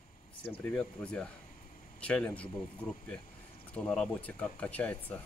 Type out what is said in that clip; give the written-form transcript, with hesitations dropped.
Всем привет, друзья! Челлендж был в группе «Кто на работе как качается».